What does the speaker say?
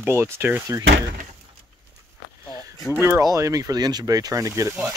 Bullets tear through here. We were all aiming for the engine bay, trying to get it.